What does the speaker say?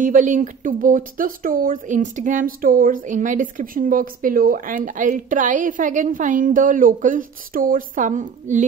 Leave a link to both the stores, Instagram stores, in my description box below, and I'll try if I can find the local store some link.